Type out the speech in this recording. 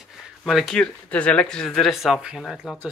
Maar hier, het is elektrisch, er is zelf geen uitlaat.